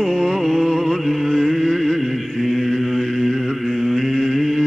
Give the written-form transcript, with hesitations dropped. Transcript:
Κύριε.